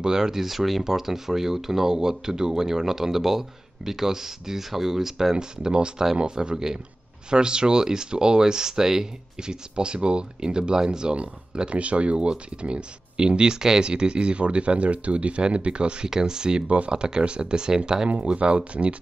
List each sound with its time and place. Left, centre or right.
0.0 s speech: centre
16.6 s speech: right